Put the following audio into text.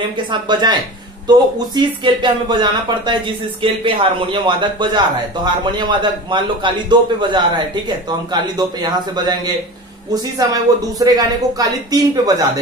के साथ बजाएं तो उसी स्केल पे हमें बजाना पड़ता है जिस स्केल पे हारमोनियम वादक बजा रहा है। तो हारमोनियम वादक मान लो काली 2 पे बजा रहा है, ठीक है, तो हम काली 2 पे यहां से बजाएंगे। उसी समय वो दूसरे गाने को काली 3 पे बजा दे।